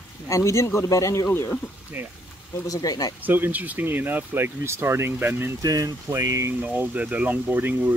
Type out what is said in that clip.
And we didn't go to bed any earlier. Yeah. It was a great night. So interestingly enough, like restarting badminton, playing all the longboarding we were